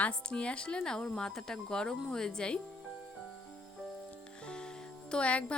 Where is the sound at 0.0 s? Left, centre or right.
Left.